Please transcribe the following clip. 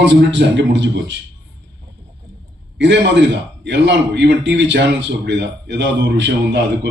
Responsibilities அங்கே முடிஞ்சு போச்சு. இதே மாதிரி தான் எல்லாருக்கும், ஈவன் டிவி சேனல்ஸும் அப்படிதான். ஏதாவது ஒரு விஷயம் வந்தால் அதுக்கு.